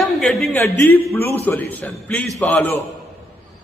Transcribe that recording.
I am getting a deep blue solution. Please follow.